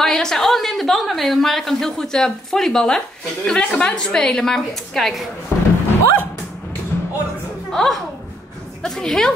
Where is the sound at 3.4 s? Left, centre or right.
Centre.